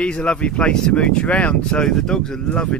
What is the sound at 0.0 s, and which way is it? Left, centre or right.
Speech, left.